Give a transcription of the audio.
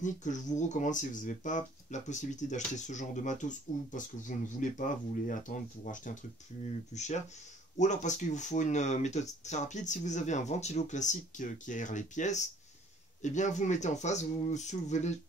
Que je vous recommande si vous n'avez pas la possibilité d'acheter ce genre de matos ou parce que vous ne voulez pas, vous voulez attendre pour acheter un truc plus cher, ou alors parce qu'il vous faut une méthode très rapide. Si vous avez un ventilo classique qui aère les pièces, eh bien vous mettez en face, vous soulevez.